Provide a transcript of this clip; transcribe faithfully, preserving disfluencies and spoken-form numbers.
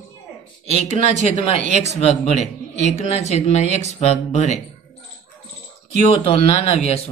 એકના છેદમાં એક્સ ભાગ ભરે, એકના છેદમાં એક્સ ભાગ ભરે. કયો? તો નાના વ્યાસ.